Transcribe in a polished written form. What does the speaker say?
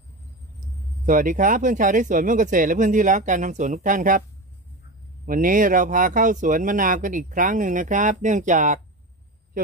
สวัสดีครับเพื่อนชาวที่สวนเมืองเกษตรและเพื่อนที่รักการทำสวนทุกท่านครับ วันนี้เราพาเข้าสวนมะนาวกันอีกครั้งหนึ่งนะครับ เนื่องจาก